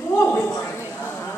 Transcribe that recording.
War with Britain.